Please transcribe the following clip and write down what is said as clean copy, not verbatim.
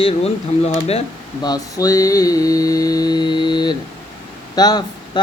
রুন থামলে হবে বাসির। তাফ।